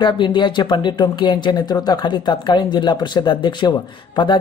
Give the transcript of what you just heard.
Of इंडियाचे पंडित टोमके यांच्या नेतृत्वाखाली तत्कालीन जिल्हा परिषद अध्यक्ष व.